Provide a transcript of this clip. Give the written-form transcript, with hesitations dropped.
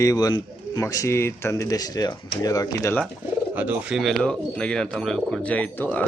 ಒಂದು ಮಕ್ಷಿ ತಂದಿದ್ದೆ, ವಿಡಿಯೋಗೆ ಹಾಕಿದ್ದಲ್ಲ, ಅದು ಫೀಮೇಲು. ನಗಿನ ತಮ್ರಲ್ಲಿ ಕುರ್ಜ ಇತ್ತು.